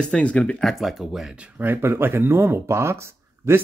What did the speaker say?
This thing's going to act like a wedge, right? But like a normal box, this